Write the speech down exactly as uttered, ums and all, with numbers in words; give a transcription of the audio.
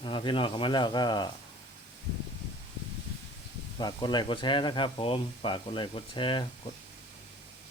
อ่าพี่น้องเข้ามาแล้วก็ ฝากกดไลค์กดแชร์นะครับ ผมฝากกดไลค์กดแชร์กด